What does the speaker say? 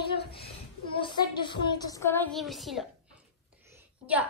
Mon sac de fourniture scolaire, il est aussi là. Il y a